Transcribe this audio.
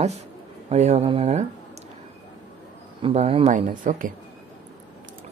और ये होगा हमारा माइनस। ओके।